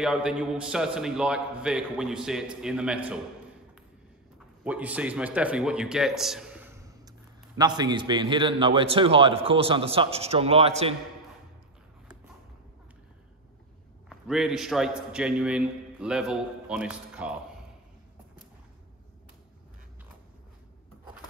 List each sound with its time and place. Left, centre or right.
0.0 s a man's voice: centre
4.6 s a man's voice: centre; by 11.0 s right
14.0 s a man's voice: centre